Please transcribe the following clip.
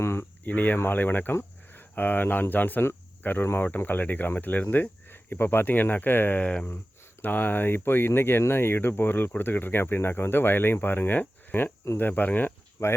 இனிய மாலை வணக்கம். நான் ஜான்சன், கரூர் மாவட்டம் கல்லடி கிராமத்திலிருந்து. இப்போ பார்த்தீங்கன்னாக்க, நான் இப்போ இன்றைக்கி என்ன இடுபொருள் கொடுத்துக்கிட்டு இருக்கேன் அப்படின்னாக்க வந்து வயலையும் பாருங்கள். இந்த பாருங்கள்.